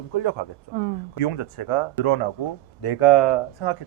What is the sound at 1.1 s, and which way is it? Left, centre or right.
Speech, left.